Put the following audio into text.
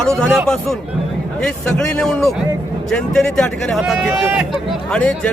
चालू झाल्यापासून ही सगळी निवडणूक जनतेने त्या ठिकाणी हातात घेतली होती आणि.